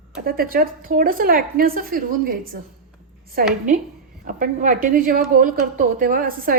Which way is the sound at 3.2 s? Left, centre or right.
Right.